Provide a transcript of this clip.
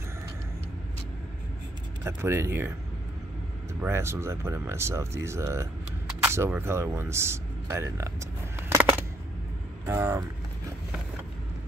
I put in here. The brass ones I put in myself. These silver color ones I did not.